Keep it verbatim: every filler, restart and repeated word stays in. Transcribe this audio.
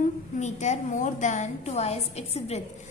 Meter more than twice its breadth.